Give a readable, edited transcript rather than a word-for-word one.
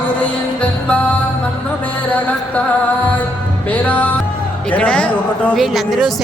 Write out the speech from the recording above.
ఇక్కడ వీళ్ళందరూ.